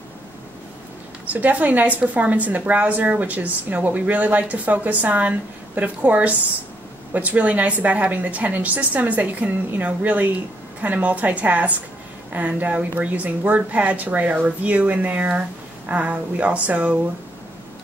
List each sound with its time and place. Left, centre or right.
1.2 s a woman's voice: right